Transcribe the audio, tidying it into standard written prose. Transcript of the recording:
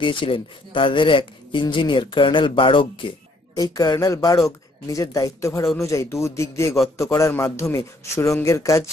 দিয়েছিলেন তাদের এক ইঞ্জিনিয়ার কর্নেল বারগকে। এই কর্নেল বারগ নিজের দায়িত্বভার অনুযায়ী দুদিক দিয়ে গর্ত করার মাধ্যমে সুড়ঙ্গের কাজ।